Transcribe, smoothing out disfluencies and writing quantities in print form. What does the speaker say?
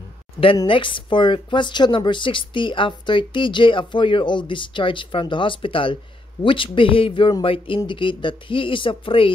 Then next, for question number 60, after TJ, a 4-year-old, discharged from the hospital, which behavior might indicate that he is afraid?